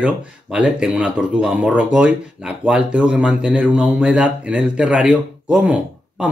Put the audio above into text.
¿Vale? Tengo una tortuga morrocoy, la cual tengo que mantener una humedad en el terrario. ¿Cómo?